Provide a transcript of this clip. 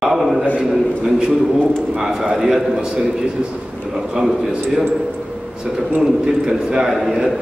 التعاون الذي ننشده مع فعاليات مؤسسة جينيس للأرقام القياسية، ستكون تلك الفعاليات.